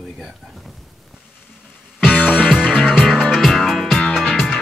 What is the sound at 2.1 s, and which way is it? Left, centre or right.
Music, left.